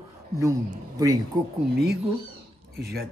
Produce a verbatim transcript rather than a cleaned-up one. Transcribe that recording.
Não brincou comigo e já.